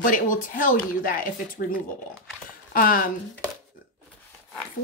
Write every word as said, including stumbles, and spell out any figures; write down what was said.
But it will tell you that if it's removable. Um,